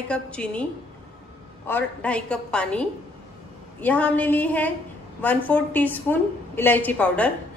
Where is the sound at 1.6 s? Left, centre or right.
Centre.